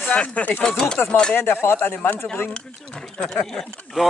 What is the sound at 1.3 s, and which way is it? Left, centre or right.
Speech, left.